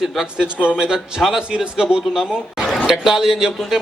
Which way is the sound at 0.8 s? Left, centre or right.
Centre.